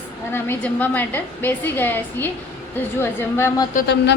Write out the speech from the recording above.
અને અમે જમવા માટે બેસી ગયા છીએ. તો જુઓ, જમવામાં તો તમને.